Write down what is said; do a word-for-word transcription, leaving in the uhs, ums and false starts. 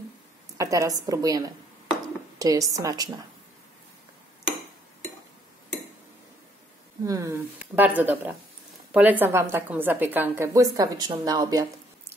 A teraz spróbujemy, czy jest smaczna. Mm, bardzo dobra. Polecam Wam taką zapiekankę błyskawiczną na obiad.